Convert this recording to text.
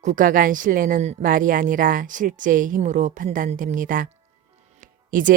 국가 간 신뢰는 말이 아니라 실제의 힘으로 판단됩니다. 이제.